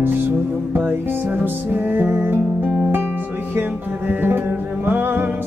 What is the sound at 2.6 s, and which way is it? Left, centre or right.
Music, centre.